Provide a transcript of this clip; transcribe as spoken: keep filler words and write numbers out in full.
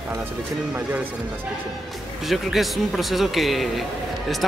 A las selecciones mayores en la selección. Pues yo creo que es un proceso que está